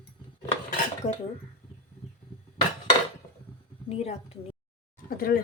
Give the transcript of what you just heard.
Cooker, ನೀರು ಹಾಕ್ತೀನಿ. ಅದರಲ್ಲಿ.